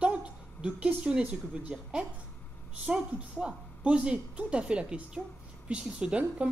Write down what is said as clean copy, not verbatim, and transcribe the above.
Tente de questionner ce que veut dire être, sans toutefois poser tout à fait la question, puisqu'il se donne comme